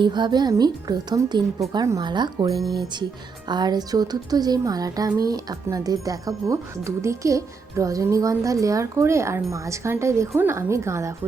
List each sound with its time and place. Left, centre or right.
0.0 s a woman's voice: centre